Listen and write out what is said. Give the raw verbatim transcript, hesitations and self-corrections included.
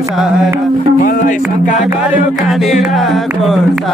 मलाई शङ्का गर्यो कहाँनिर।